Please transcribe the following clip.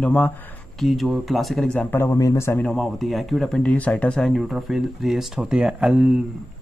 की जो classical example है वो मेल में सेमिनोमा होती है। एक्यूट अपेंडिसाइटिस है, न्यूट्रोफिल रेस्ट होते हैं, एल।